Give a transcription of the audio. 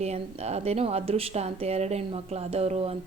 ಅದೇನೋ ಅದೃಷ್ಟ ಅಂತ ಎರಡು ಹೆಣ್ಮಕ್ಳು ಆದವರು ಅಂತ.